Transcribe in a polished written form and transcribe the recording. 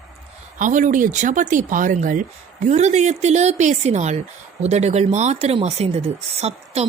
அவளுடைய ஜெபத்தை பாருங்கள். இருதயத்திலே பேசினாள், உதடுகள் மாத்திரம் அசைந்தது, சத்தம்.